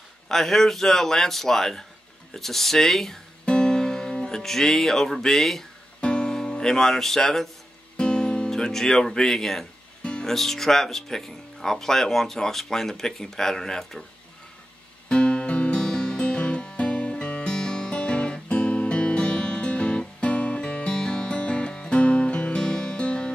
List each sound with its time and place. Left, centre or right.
0.3 s speech: centre
3.4 s music: centre
5.9 s music: left
8.0 s speech: centre
15.0 s music: centre